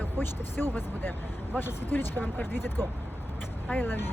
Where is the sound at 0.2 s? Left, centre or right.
Left.